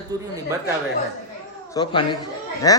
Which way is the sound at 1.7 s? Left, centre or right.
Centre.